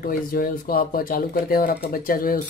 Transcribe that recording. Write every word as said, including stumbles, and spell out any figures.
Toys जो है उसको आप चालू करते हैं और आपका बच्चा जो है।